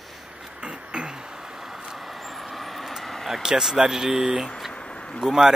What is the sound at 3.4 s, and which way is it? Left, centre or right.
Speech, centre.